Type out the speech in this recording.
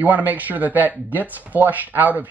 You want to make sure that that gets flushed out of